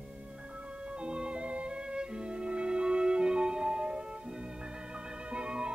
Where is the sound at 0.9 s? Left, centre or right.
Centre.